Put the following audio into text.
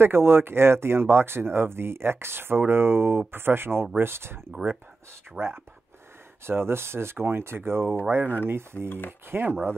Take a look at the unboxing of the Xphoto Professional Wrist Grip Strap. So this is going to go right underneath the camera.